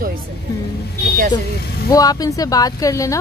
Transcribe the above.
Choice है। वो कैसे भी वो आप इनसे बात कर लेना।